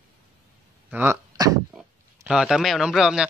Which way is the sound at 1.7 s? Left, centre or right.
Centre.